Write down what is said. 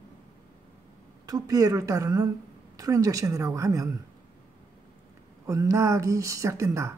2PL을 따르는 transaction이라고 하면 unlock이 시작된다.